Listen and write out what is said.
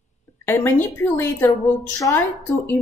A manipulator will try to